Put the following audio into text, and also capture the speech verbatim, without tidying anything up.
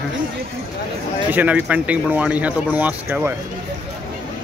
किसी ने भी पेंटिंग बनवानी है तो बनवा सके भाई।